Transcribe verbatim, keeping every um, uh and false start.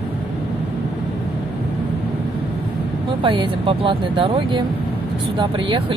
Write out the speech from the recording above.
Мы поедем по платной дороге. Сюда приехали.